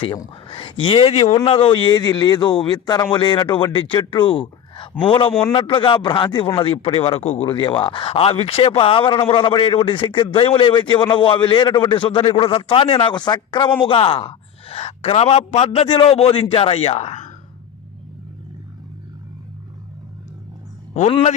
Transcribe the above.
ఏది ఉన్నదో ఏది లేదో విత్తనము లేనటువంటి చెట్టు మూలము ఉన్నట్లుగా భ్రాంతి ఉన్నది ఇప్పటి వరకు గురుదేవ. ఆ విక్షేప ఆవరణములు అనబడేటువంటి శక్తి ద్వయములు ఏవైతే ఉన్నవో అవి లేనటువంటి శుద్ధ నిర్గుణ తత్వాన్ని నాకు సక్రమముగా క్రమ పద్ధతిలో బోధించారయ్యా. ఉన్నది.